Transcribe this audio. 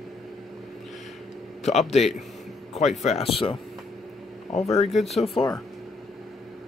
to update quite fast. So all very good so far.